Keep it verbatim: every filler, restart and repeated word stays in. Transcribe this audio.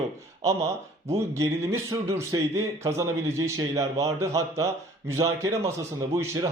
Yok. Ama bu gerilimi sürdürseydi kazanabileceği şeyler vardı. Hatta müzakere masasında bu işleri